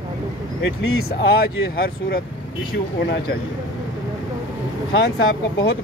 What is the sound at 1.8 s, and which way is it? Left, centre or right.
Speech, left.